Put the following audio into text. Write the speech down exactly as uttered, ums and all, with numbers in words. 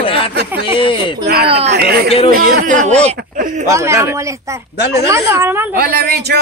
Apúrate, pues. No, yo no quiero oír tu voz. Vamos, dale. A molestar. Dale, dale. Armando, Armando. Hola, bicho.